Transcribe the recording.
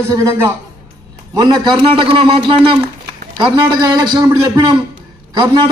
విధంగా మొన్న కర్ణాటకలో మాట్లాడినాం, కర్ణాటక ఎలక్షన్ ఇప్పుడు చెప్పినాం. కర్ణాటక.